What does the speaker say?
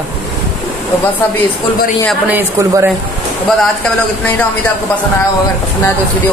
तो बस अभी स्कूल पर ही हैं, अपने स्कूल पर हैं। तो बस आज का व्लॉग इतना ही था, उम्मीद है आपको पसंद आया होगा। अगर पसंद आया तो इस वीडियो।